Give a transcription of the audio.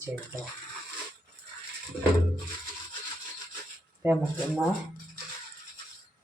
കേട്ടോ. അപ്പം നമുക്കൊന്ന്.